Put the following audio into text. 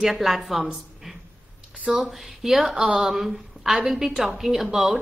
Platforms. So here I will be talking about